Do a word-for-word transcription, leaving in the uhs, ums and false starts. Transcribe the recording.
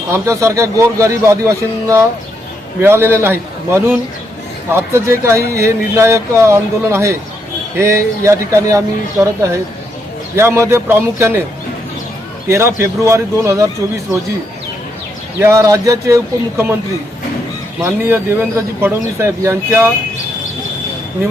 आमच्यासारख्या गोरगरीब आदिवासींना मिळालेले नाहीत. म्हणून आजचं जे काही हे निर्णायक आंदोलन आहे, हे या ठिकाणी आम्ही करत आहे. यामध्ये प्रामुख्याने तेरा फेब्रुवारी दोन हजार चोवीस रोजी या राज्याचे उपमुख्यमंत्री माननीय देवेंद्रजी फडणवीस साहेब यांच्या.